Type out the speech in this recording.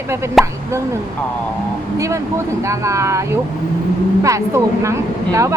มันเป็นหนังอีกเรื่องหนึ่ง อ๋อ ที่มันพูดถึงดารายุค 80 มั้งแล้ว